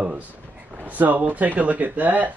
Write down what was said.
So we'll take a look at that.